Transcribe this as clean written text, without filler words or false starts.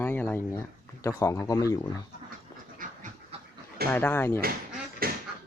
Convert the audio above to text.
อะไรอย่างเงี้ย เจ้าของเขาก็ไม่อยู่เนาะ รายได้เนี่ย